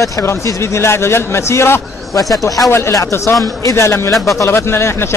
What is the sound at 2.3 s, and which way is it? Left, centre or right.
A man's voice, left.